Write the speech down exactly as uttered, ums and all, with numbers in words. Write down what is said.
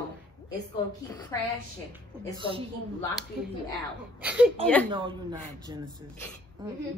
It's gonna keep crashing. It's gonna keep locking you out. Oh no, you're not, Genesis. Mm-hmm.